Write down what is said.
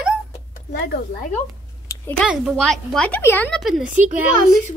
Lego? Lego? Hey guys, but why did we end up in the secret house?